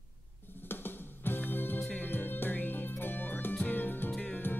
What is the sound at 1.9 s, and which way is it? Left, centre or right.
Music, left.